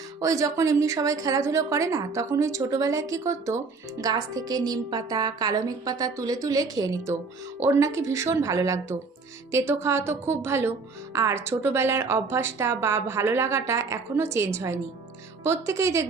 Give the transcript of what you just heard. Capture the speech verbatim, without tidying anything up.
ওই যখন এমনি সবাই খেলাধুলো করে না, তখন ওই ছোটোবেলায় কী করতো, গাছ থেকে নিম পাতা, কালোমেঘ পাতা তুলে তুলে খেয়ে নিত। ওর নাকি ভীষণ ভালো লাগতো। তেতো খাওয়া তো খুব ভালো। আর ছোটোবেলার অভ্যাসটা বা ভালো লাগাটা এখনও চেঞ্জ হয়নি। প্রত্যেকেই দেখবে।